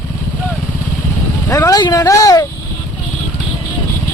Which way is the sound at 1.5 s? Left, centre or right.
Left.